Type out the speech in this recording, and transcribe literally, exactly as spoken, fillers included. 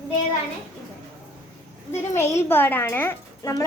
ഇതേതാണ് ഇത്. ഇതൊരു മെയിൽ ബേർഡാണ്. നമ്മൾ.